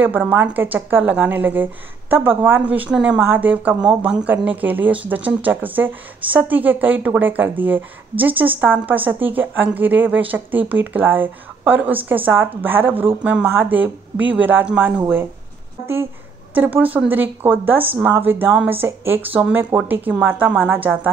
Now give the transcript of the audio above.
ब्रह्मांड के चक्कर लगाने लगे। तब भगवान विष्णु ने महादेव का मोह भंग करने के लिए सुदर्शन चक्र से सती के कई टुकड़े कर दिए। जिस जिस स्थान पर सती के अंग गिरे वे शक्तिपीठ कहलाए और उसके साथ भैरव रूप में महादेव भी विराजमान हुए। त्रिपुर सुंदरी को 10 महाविद्याओं में से एक सौम्य कोटि की माता माना जाता।